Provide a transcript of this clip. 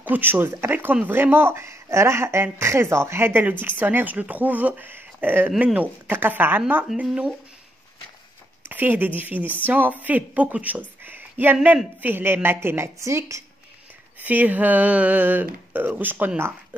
Beaucoup de choses. عبالكم vraiment راه un trésor هذا le dictionnaire, je le trouve. منه ثقافة عامة، منه فيه des définitions، فيه beaucoup de choses. Il y a même فيه les mathématiques، فيه واش قلنا.